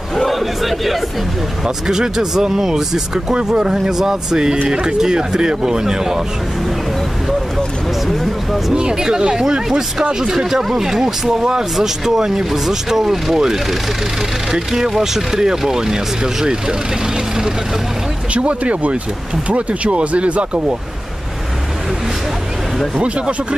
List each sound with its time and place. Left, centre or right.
0.1 s a sound: centre
1.9 s speech: centre
8.7 s speech: right
18.3 s speech: right
22.9 s speech: right